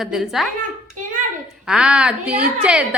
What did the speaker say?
తెలుసా? ఇచ్చే.